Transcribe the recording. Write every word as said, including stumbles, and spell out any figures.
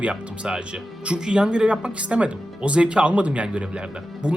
Yaptım sadece. Çünkü yan görev yapmak istemedim. O zevki almadım yan görevlerden. Bunun